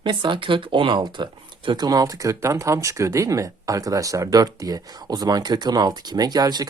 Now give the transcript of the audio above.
Mesela kök 16. Kök 16 kökten tam çıkıyor değil mi arkadaşlar? 4 diye. O zaman kök 16 kime gelecek?